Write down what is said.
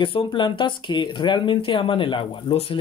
Que son plantas que realmente aman el agua. Los